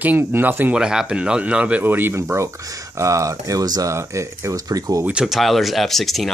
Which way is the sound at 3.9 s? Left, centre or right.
Right.